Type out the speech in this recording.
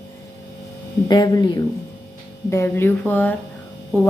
W. W for